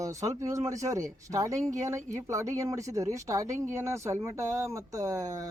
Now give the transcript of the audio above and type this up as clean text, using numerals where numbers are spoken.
ಸ್ವಲ್ಪ use ಮಾಡಿಸೇವ್ರಿ. Starting ಏನು ಈ ಪ್ಲಾಟಿಗೆ ಏನು ಮಾಡಿಸಿದೇವ್ರಿ, ಸ್ಟಾರ್ಟಿಂಗ್ ಏನು ಸೊಲ್ಮೆಟ ಮತ್ತು.